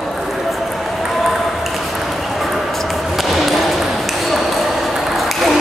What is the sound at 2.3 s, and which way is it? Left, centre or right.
Ping, centre.